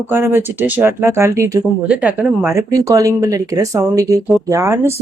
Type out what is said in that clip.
உட்கார வச்சுட்டு ஷர்ட்லாம் கழட்டிட்டு இருக்கும்போது டக்குன்னு மறுபடியும் காலிங் பெல் அடிக்கிற சவுண்ட் கேட்கும். யாருன்னு.